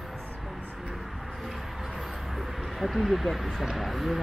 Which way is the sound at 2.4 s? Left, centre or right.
Centre.